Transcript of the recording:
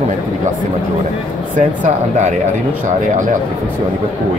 Strumenti di classe maggiore, senza andare a rinunciare alle altre funzioni, per cui.